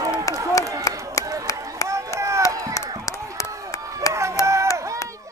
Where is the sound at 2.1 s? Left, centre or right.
Right.